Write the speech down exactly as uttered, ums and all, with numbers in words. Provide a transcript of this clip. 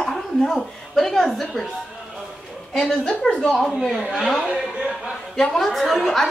I don't know, but it got zippers. And the zippers go all the way around. Yeah, when I tell you, I